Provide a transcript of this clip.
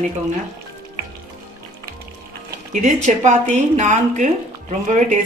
பண்ணிக்கோங்க. இது சப்பாத்தி நான்கு ரொம்பவே.